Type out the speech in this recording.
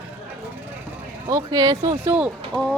โอเค สู้ๆ โอ้